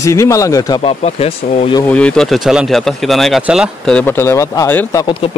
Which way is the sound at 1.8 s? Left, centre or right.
Centre.